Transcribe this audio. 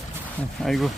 아이고.